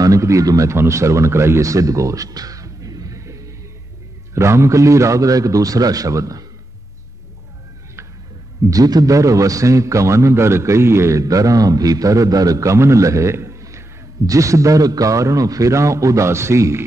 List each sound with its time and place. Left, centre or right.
0.0 s a man's voice: right
8.6 s a man's voice: right